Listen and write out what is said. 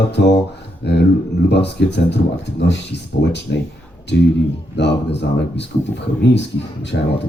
To Lubawskie Centrum Aktywności Społecznej, czyli dawny Zamek Biskupów Chełmińskich. Musiałem o tym